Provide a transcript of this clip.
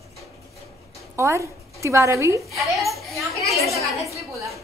और तिबारा भी। अरे यहाँ पे केक लगाना इसलिए बोला।